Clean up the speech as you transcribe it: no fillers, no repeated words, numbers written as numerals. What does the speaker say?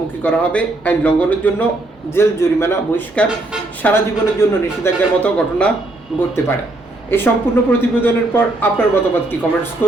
করা হবে। আইন লঙ্ঘনের জন্য জেল জরিমানা, বহিষ্কার, সারা জীবনের জন্য নিষেধাজ্ঞার মতো ঘটনা ঘটতে পারে। এই সম্পূর্ণ প্রতিবেদনের পর আপনার মতামত কি কমেন্টস।